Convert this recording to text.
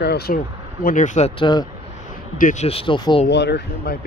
I also wonder if that ditch is still full of water. It might be.